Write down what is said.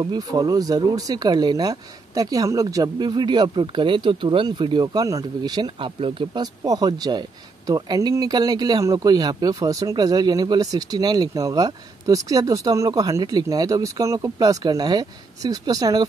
भी फॉलो ज़रूर से कर लेना, ताकि हम लोग जब भी वीडियो अपलोड करें तो तुरंत वीडियो का नोटिफिकेशन आप लोगों के पास पहुंच जाए। तो एंडिंग निकालने के लिए हम लोग को यहाँ पे फर्स्ट राउंड का रिजल्ट यानी पहले 69 लिखना होगा। तो इसके साथ दोस्तों हम लोग को 100 लिखना है। तो अब इसको हम लोग को प्लस करना है, 6 + 9 होगा।